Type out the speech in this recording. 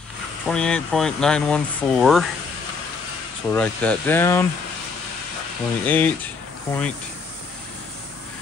28.914. So write that down. 28.